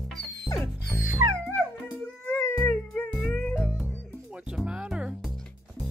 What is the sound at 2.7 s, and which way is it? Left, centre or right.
Music, centre.